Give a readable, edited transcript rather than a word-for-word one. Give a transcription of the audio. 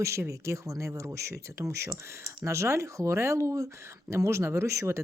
В яких вони вирощуються. Тому що, на жаль, хлорелу можна вирощувати.